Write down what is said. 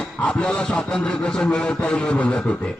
आपल्याला स्वातंत्र्य कसं मिळवता येईल हे बघत होते.